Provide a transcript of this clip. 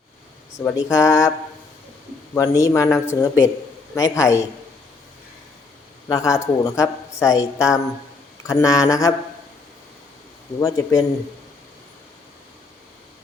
สวัสดีครับ วันนี้มานำเสนอเบ็ดไม้ไผ่ ราคาถูกนะครับ ใส่ตามคันนานะครับ หรือว่าจะเป็น